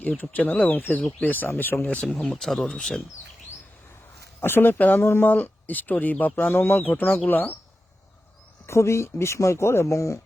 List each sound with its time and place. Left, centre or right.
0.3 s speech: left
1.8 s speech: centre
2.3 s speech: centre
4.4 s speech: left
8.6 s speech: left